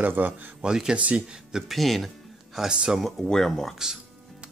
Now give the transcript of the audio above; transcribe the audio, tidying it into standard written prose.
Well, you can see the pin has some wear marks.